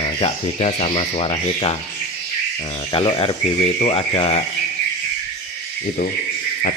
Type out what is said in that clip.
Nggak beda sama suara Heka. Nah, kalau RBW itu ada.